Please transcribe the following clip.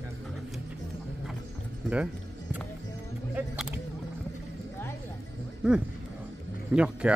¿Ve? Ño que.